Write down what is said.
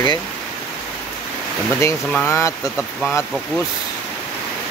Oke. Yang penting semangat, tetap semangat, fokus.